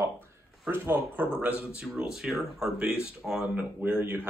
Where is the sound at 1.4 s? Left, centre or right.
Centre.